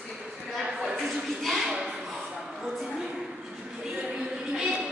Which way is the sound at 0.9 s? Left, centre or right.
Centre.